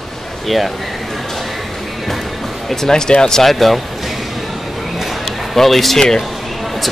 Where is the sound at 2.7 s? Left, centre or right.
Centre.